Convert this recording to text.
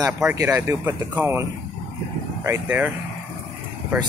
I park it, I do put the cone right there. First.